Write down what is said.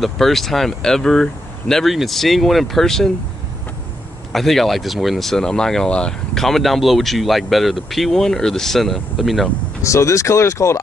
The first time ever, never even seeing one in person. I think I like this more than the Senna, I'm not going to lie. Comment down below what you like better, the P1 or the Senna. Let me know. So this color is called